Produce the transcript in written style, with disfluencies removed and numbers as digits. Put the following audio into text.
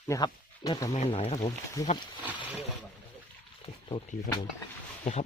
นี่ครับน่าจะแม่นหน่อยครับผมนี่ครับ โทษทีครับผม นี่ครับ